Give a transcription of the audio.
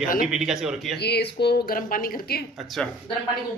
ये हल्दी पीली कैसे हो रखी है? ये इसको गर्म पानी करके, अच्छा, गर्म पानी को।